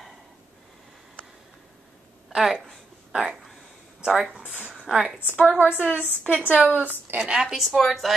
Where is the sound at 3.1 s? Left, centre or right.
Centre.